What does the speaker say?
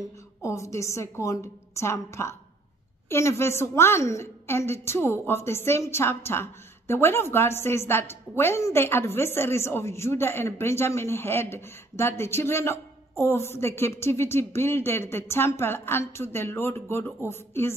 Of the second temple. In verse 1 and 2 of the same chapter, the word of God says that when the adversaries of Judah and Benjamin heard that the children of the captivity builded the temple unto the Lord God of Israel,